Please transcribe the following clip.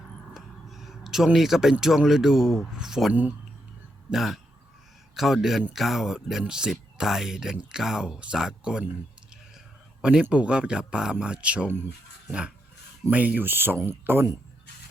ช่วงนี้ก็เป็นช่วงฤดูฝน นะ เข้าเดือน 9 เดือน 10 ไทย เดือน 9 สากล วันนี้ปู่ก็จะพามาชมนะ มีอยู่สองต้น